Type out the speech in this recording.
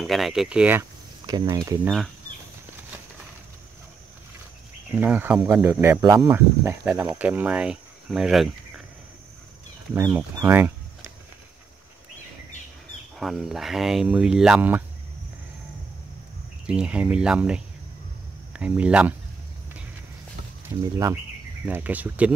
Cái này cây kia, cây này thì nó không có được đẹp lắm mà. Đây là một cây mai, mai rừng, mai mộc hoang, hoành là 25 á, chỉ như 25 đi, 25, 25. Này cây số 9.